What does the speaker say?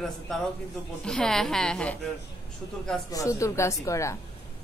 তারাও কিন্তু পরতে পারবে। হ্যাঁ। সুতোর কাজ করা। সুতোর কাজ করা।